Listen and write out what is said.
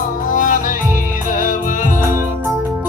இரவு.